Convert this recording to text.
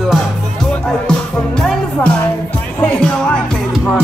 Life. I work from 9 to 5. Hey, hell, I pay the price.